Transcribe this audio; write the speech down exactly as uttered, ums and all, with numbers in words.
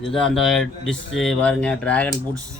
இதுதான் அந்த டிஷ்ஷு பாருங்க, ட்ராகன் ஃப்ரூட்ஸ்.